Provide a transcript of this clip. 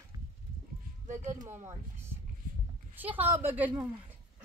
بگل مامانش. چی خواه بگل مامان؟